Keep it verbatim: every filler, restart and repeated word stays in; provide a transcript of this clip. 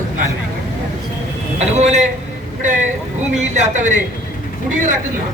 ആലോചിക്കണം. അതുപോലെ ഇവിടെ ഭൂമിയില്ലാത്തവരെ കുടിയിറക്കുന്ന.